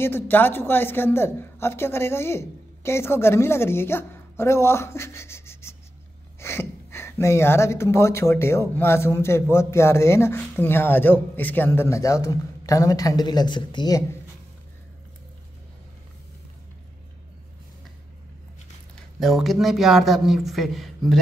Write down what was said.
ये तो जा चुका है इसके अंदर, अब क्या करेगा ये? क्या इसको गर्मी लग रही है क्या? अरे वाह। नहीं यार, अभी तुम बहुत छोटे हो, मासूम से बहुत प्यारे है ना, तुम यहाँ आ जाओ, इसके अंदर ना जाओ तुम, ठंड में ठंड भी लग सकती है। देखो कितने प्यार से अपनी।